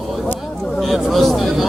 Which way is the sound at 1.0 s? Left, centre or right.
Centre.